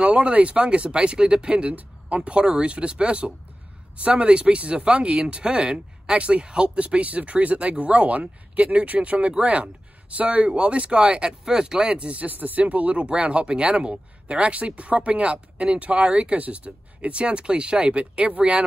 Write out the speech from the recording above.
A lot of these fungus are basically dependent on potoroos for dispersal. Some of these species of fungi, in turn, actually help the species of trees that they grow on get nutrients from the ground. So while this guy at first glance is just a simple little brown hopping animal, they're actually propping up an entire ecosystem. It sounds cliche, but every animal